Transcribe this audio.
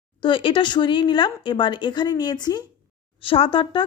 তো এটা সরিয়ে নিলাম। এবার এখানে নিয়েছি 7-8টা।